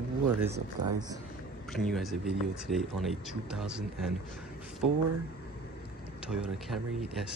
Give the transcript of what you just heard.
What is up, guys? Bringing you guys a video today on a 2004 Toyota Camry.